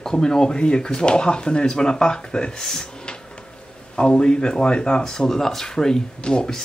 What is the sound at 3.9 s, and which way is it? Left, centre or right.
Speech, left.